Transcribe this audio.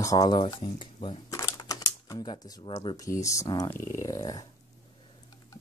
Hollow, I think, but then we got this rubber piece. Oh yeah.